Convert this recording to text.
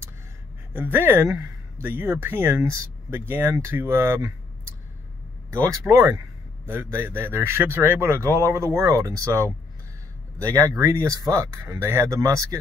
And then the Europeans began to go exploring. Their ships were able to go all over the world, and so they got greedy as fuck. And they had the musket.